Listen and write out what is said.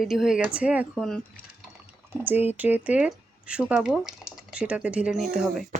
Ready হয়ে গেছে। এখন যেই ট্রেতে শুকাবো সেটাতে ঢেলে নিতে হবে।